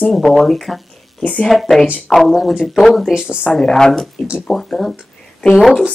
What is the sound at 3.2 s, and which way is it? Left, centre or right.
Speech, centre.